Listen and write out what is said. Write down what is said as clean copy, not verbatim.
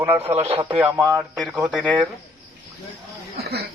সোনারচালার সাথে আমার দীর্ঘদিনের।